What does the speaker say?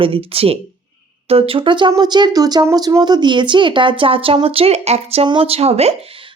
দিচ্ছি। তো ছোট চামচের 2 চামচ মতো দিয়েছি, এটা 4 চামচের 1 চামচ হবে।